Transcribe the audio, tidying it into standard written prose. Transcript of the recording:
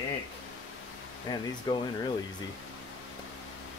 Man, these go in real easy.